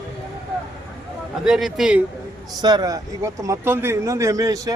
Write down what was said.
ಅದೇ ರೀತಿ ಸರ್, ಇವತ್ತು ಮತ್ತೊಂದು ಇನ್ನೊಂದು ಹೆಮ್ಮೆಯ ವಿಷಯ.